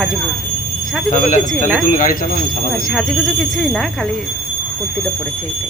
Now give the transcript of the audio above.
সাজুগুজু কিছুই না, তুমি গাড়ি চালাও, আমি সাজুগুজু কিছুই না, খালি কুর্তিটা পরেছে এইটাই।